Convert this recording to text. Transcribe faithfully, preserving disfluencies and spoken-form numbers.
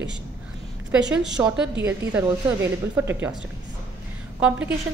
Special shorter D L Ts are also available for tracheostomies. Complications.